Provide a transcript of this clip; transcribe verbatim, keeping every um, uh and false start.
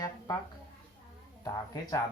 এক পাক, তাকে চা।